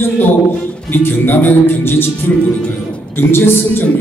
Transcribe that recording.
년도 우리 경남의 경제 지표를 보니까요. 경제 성장률.